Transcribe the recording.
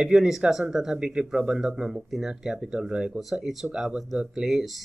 IPO निष्कासन तथा बिक्री प्रबन्धकमा मुक्तिनाथ क्यापिटल रहेको छ। इच्छुक आवेदकले।